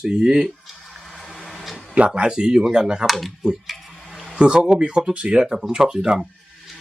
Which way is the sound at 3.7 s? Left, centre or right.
Centre.